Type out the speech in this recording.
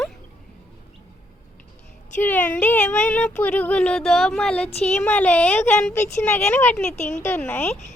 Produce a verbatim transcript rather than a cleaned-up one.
చూడండి, ఏమైనా పురుగులు, దోమలు, చీమలు ఏవి కనిపించినా కానీ వాటిని తింటున్నాయి.